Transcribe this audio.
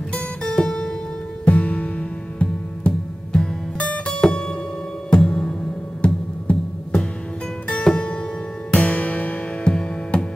(no speech)